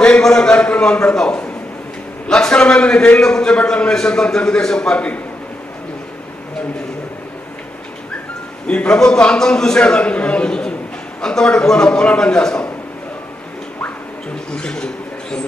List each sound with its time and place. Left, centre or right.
0.2 s a man's voice: centre
8.6 s a man's voice: centre
14.5 s a man's voice: centre